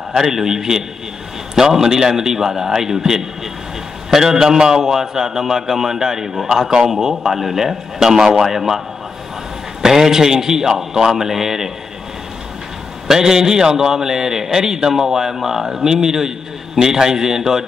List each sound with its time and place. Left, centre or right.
0.1 s a man's voice: centre
13.1 s a man's voice: centre